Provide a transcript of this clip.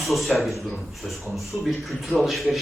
Sosyal bir durum söz konusu. Bir kültür alışverişi.